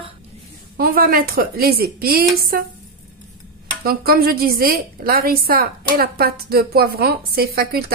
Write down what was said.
On va mettre les épices. Donc comme je disais, l'harissa et la pâte de poivron, c'est facultatif.